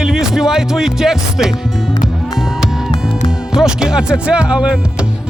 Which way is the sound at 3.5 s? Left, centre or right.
Centre.